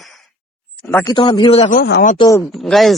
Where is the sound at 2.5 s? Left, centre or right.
Centre.